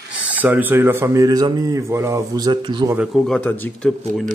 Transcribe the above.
Salut, salut la famille et les amis. Voilà, vous êtes toujours avec Ograt Addict pour une